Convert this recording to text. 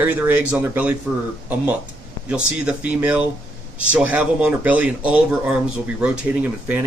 Carry their eggs on their belly for a month. You'll see the female, she'll have them on her belly and all of her arms will be rotating them and fanning.